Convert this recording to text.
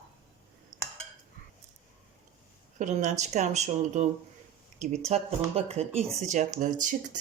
Fırından çıkarmış olduğum gibi tatlımın bakın ilk sıcaklığı çıktı.